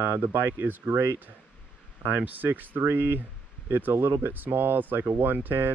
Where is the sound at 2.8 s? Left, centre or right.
Right.